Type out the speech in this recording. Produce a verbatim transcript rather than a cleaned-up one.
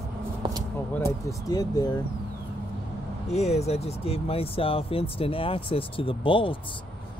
Well, what I just did there is I just gave myself instant access to the bolts.